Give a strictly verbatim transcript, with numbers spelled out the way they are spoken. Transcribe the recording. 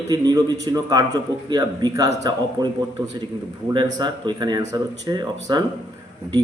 একটি নিরবিচ্ছিন্ন কার্য প্রক্রিয়া বিকাশ যা অপরিবর্তন, সেটি কিন্তু ভুল অ্যান্সার। তো এখানে অ্যান্সার হচ্ছে অপশান ডি।